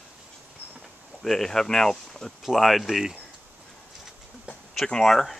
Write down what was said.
They have now applied the chicken wire.